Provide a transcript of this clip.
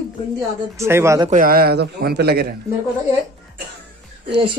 गंदी आदत। सही बात है, कोई आया है तो फोन पे लगे रहना। मेरे को तो ये।